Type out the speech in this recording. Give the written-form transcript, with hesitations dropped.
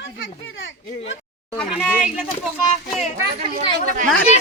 না।